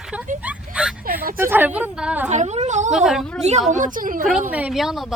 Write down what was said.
너 잘 부른다. 잘 불러. 너 잘 부른다. 네가 못 맞추는 거야. 그렇네, 미안하다.